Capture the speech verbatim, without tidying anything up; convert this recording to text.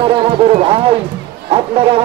আমাদের ভাই, আপনারা।